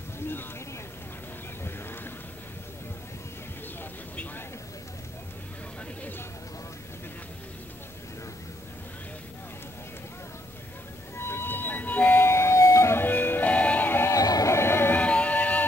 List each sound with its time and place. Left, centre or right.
1.6 s a sound: left
11.1 s vehicle: left
12.2 s music: left
13.0 s music: left
14.1 s music: left
14.5 s music: left
15.0 s music: left